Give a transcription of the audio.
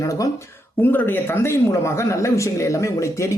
நடக்கும். உங்களுடைய தந்தையின் மூலமாக நல்ல விஷயங்கள் எல்லாமே உங்களை தேடி.